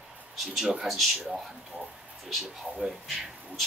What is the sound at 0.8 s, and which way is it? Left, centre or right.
Speech, centre.